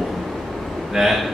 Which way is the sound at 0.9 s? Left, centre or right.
Centre.